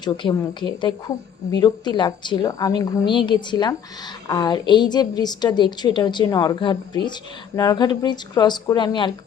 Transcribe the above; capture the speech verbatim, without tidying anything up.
চোখে মুখে, তাই খুব বিরক্তি লাগছিল। আমি ঘুমিয়ে গেছিলাম। আর এই যে ব্রিজটা দেখছো, এটা হচ্ছে Narghat bridge. Narghat bridge cross করে আমি আর।